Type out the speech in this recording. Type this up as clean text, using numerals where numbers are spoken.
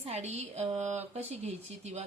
साडी कशी घ्यायची किंवा.